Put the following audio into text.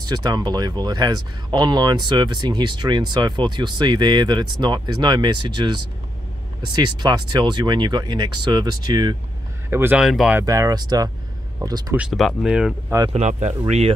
It's just unbelievable. It has online servicing history and so forth. You'll see there that it's not, there's no messages. Assist Plus tells you when you've got your next service due. It was owned by a barrister. I'll just push the button there and open up that rear.